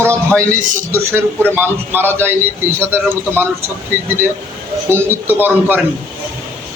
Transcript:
অপরাধ হয়নি, 1400-এর উপরে মানুষ মারা যায়নি, 30,000-এর মতো মানুষ 36 দিনে পঙ্গুত্ব বরণ করেনি।